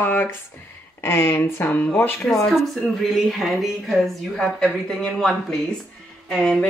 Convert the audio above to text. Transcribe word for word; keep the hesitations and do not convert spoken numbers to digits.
And some washcloths. This comes in really handy because you have everything in one place. And when